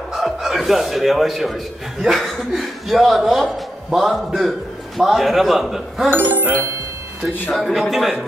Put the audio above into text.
Bir daha söyle yavaş yavaş. Yara bandı. Bandı. Yara bandı. Ha. He. Tek Bitti mi?